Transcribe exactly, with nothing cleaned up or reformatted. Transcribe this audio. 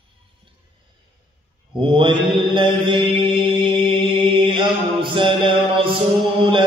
هو الذي أرسل رسوله.